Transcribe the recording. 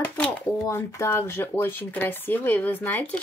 Он также очень красивый. Вы знаете,